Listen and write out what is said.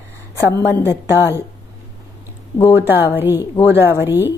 சம்பந்தத்தால். Godavari Godavari.